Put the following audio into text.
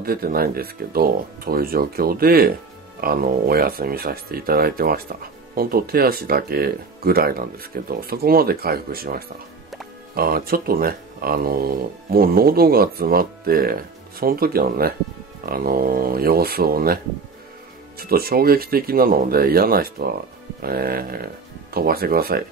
出てないんですけど、そういう状況で、お休みさせていただいてました。ほんと手足だけぐらいなんですけど、そこまで回復しました。ちょっとね、もう喉が詰まって、その時のね、様子をね、ちょっと衝撃的なので嫌な人は、飛ばしてください。